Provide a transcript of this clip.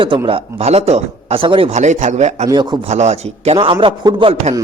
তোমরা ভালো তো? আশা করি ভালোই থাকবে। আমিও খুব ভালো আছি। কেন আমরা ফুটবল ফ্যান।